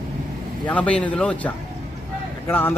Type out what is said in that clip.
88లో వచ్చా. ఎక్కడ ఆంధ్ర.